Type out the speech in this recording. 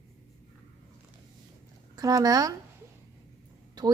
그러면.